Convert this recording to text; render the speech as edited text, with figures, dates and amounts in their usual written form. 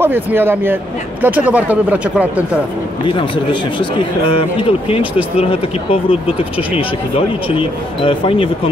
Powiedz mi, Adamie, dlaczego warto wybrać akurat ten telefon? Witam serdecznie wszystkich. Idol 5 to jest trochę taki powrót do tych wcześniejszych Idoli, czyli fajnie wykonany.